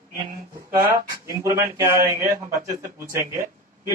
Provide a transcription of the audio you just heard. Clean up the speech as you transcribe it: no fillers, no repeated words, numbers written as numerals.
इनका इम्प्रूवमेंट क्या आएंगे हम बच्चे से पूछेंगे। कि।